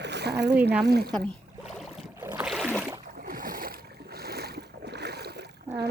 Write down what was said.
พาลุยน้ำนี่ค่ะนี่ พา